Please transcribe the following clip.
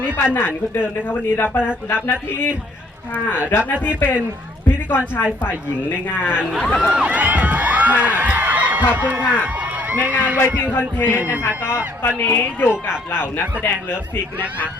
นี่ปาหนันคนเดิมนะคะ วันนี้รับหน้าที่ค่ะรับหน้าที่เป็นพิธีกรชายฝ่ายหญิงในงาน ค่ะขอบคุณค่ะ ในงานไวทีน Contest นะคะ ก็ตอนนี้อยู่กับเหล่านักแสดง Love Sick นะคะ